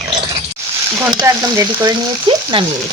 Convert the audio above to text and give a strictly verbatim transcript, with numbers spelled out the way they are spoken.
ঘন্ট একদম রেডি করে নিয়েছি, নামিয়ে নিচ্ছি।